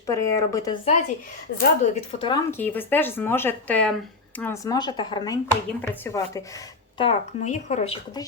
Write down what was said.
Переробити ззаду від фоторамки, і ви теж зможете гарненько їм працювати. Так, мої хороші, куди